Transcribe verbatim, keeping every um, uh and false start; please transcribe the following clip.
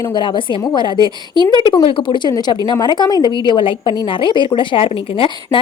அவசியமும் வராது. இந்த டிப் உங்களுக்கு பிடிச்சிருந்துச்சு அப்படின்னா மறக்காம இந்த வீடியோவை லைக் பண்ணி நிறைய பேர் கூட ஷேர் பண்ணிக்கோங்க.